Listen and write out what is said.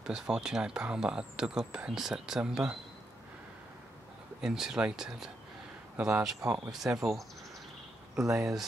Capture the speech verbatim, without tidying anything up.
Fortunei palm that I dug up in September. Insulated the large pot with several layers.